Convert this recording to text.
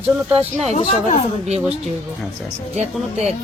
জন্য তো আসি না, এই যে সবার কাছে আমার বিয়ে গোষ্ঠী হইব। আচ্ছা আচ্ছা। যে কোনো তো।